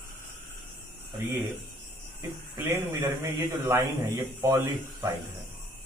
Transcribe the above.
और ये इस प्लेन मिरर में ये जो लाइन है ये पॉलिश साइड है।